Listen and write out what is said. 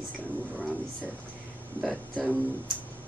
He's going to move around, he said. But.